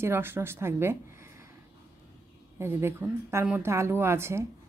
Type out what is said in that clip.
রস রস থাকবে। এই যে দেখুন, তার মধ্যে আলুও আছে।